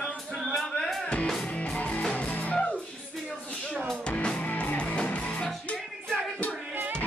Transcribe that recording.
Comes to love it. Ooh, she steals the show. But she ain't exactly pretty.